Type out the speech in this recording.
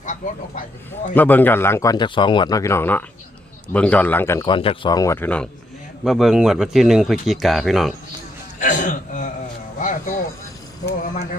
ขับรถออกไป มาเบิ่งย้อนหลังก่อนจักสองงวดเนาะพี่น้องเนาะ เบิ่งย้อนหลังกันก่อนจักสองงวดพี่น้อง มาเบิ่งงวดวันที่1พฤศจิกาพี่น้อง เออเออว่าโต้โต้มัน